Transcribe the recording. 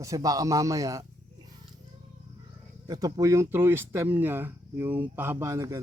Kasi baka mamaya, ito po yung true stem niya, yung pahaba na gano'n.